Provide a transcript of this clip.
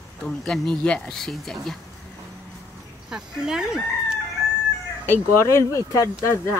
তুলকে নিয়ে আসি যাইয়া। শাক তুলে আনি। এই ঘরের ভিতরটা যা।